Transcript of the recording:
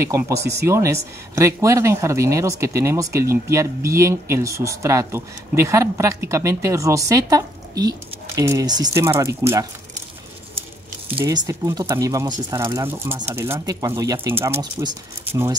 Composiciones. Recuerden, jardineros, que tenemos que limpiar bien el sustrato, dejar prácticamente roseta y sistema radicular. De este punto también vamos a estar hablando más adelante cuando ya tengamos pues